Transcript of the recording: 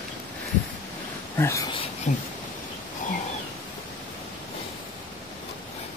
Rest for a second.